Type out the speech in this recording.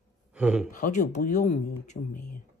好久不用了就没了。